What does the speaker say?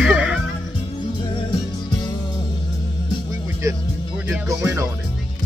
We were just going on it.